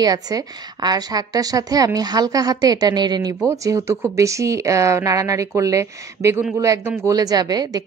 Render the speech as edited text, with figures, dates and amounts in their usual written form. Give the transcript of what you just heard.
আছে। আর শাকটার সাথে আমি হালকা হাতে এটা নেড়ে নিব, যেহেতু খুব বেশি নাড়ানাড়ি করলে বেগুনগুলো একদম গলে যাবে।